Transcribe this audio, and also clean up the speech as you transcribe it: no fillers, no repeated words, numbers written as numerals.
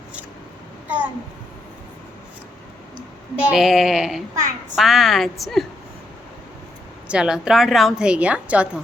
3, 2. 2. 5. 5. ચલો, ત્રણ રાઉન્ડ થઈ ગયા. ચોથો.